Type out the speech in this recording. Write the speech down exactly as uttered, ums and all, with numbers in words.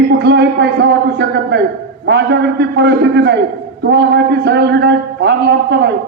कुठलाही पैसा वाटू शकत नाही, माझ्याकडे ती परिस्थिती नाही. तुम्हाला माहिती सगळ्यांनी काय फार लांबचं नाही.